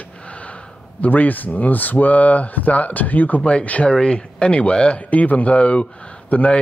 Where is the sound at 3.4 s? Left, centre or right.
Left.